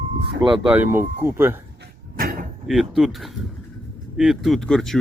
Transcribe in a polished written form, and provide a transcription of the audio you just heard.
Складаємо вкупи. І тут корчу.